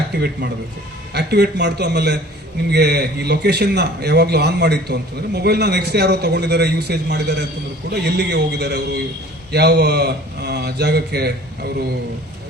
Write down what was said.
Activate ಮಾಡಬೇಕು. Activate ಮಾಡ್ತು ಆಮೇಲೆ ನಿಮಗೆ ಈ ಲೊಕೇಶನ್ನ ಯಾವಾಗಲೂ ಆನ್ ಮಾಡಿತ್ತು ಅಂತಂದ್ರೆ, ಮೊಬೈಲ್ನ ನೆಕ್ಸ್ಟ್ ಯಾರೋ ತಗೊಂಡಿದ್ದಾರೆ, ಯೂಸೇಜ್ ಮಾಡಿದ್ದಾರೆ ಅಂತಂದ್ರು ಕೂಡ ಎಲ್ಲಿಗೆ ಹೋಗಿದ್ದಾರೆ ಅವರು, ಯಾವ ಜಾಗಕ್ಕೆ ಅವರು.